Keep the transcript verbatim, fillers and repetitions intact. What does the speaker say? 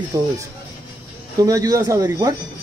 Y todo eso. ¿Tú me ayudas a averiguar?